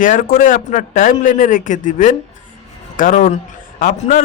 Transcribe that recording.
Share করে আপনার টাইমলাইনে রেখে দিবেন, কারণ আপনার।